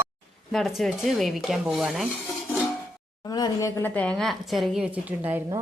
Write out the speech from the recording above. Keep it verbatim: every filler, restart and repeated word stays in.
ഇതടച്ച് വെച്ച് വേവിക്കാൻ പോവുകയാണേ. നമ്മൾ അതിലേക്കുള്ള തേങ്ങ ചിരകി വെച്ചിട്ടുണ്ടായിരുന്നു.